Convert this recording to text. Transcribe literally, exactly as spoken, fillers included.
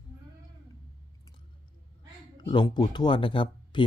หลวงปู่ทวดนะครับ